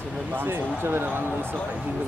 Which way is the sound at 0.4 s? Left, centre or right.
Right.